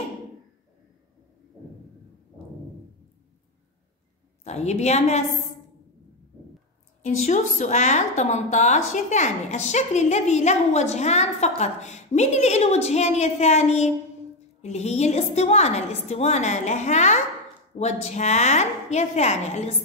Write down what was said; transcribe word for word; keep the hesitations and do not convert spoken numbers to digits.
طيب يا مس، نشوف سؤال ثمانية عشر يا ثاني. الشكل الذي له وجهان فقط، مين اللي له وجهين يا ثاني؟ اللي هي الاسطوانة. الاسطوانة لها وجهان يا ثاني.